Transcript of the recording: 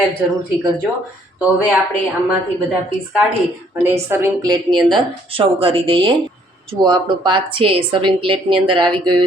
જરૂરથી કરજો. તો હવે આપણે આમાંથી બધા પીસ કાઢી અને સર્વિંગ પ્લેટની અંદર સર્વ કરી દઈએ. જુઓ, આપણો પાક છે એ સર્વિંગ પ્લેટની અંદર આવી ગયો.